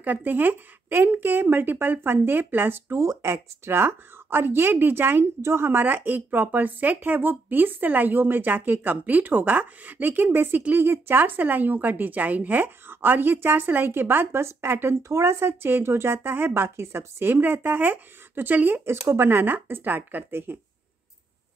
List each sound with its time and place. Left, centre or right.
0.0 s a woman's voice: right
3.0 s a woman's voice: right
18.9 s a woman's voice: right